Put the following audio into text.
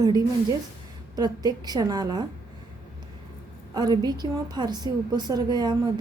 घडी म्हणजेच प्रत्येक क्षणाला. अरबी किंवा फारसी उपसर्ग यामध्ये.